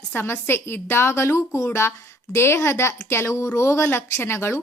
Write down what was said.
ಸಮಸ್ಯೆ ಇದ್ದಾಗಲೂ ಕೂಡ ದೇಹದ ಕೆಲವು ರೋಗ ಲಕ್ಷಣಗಳು.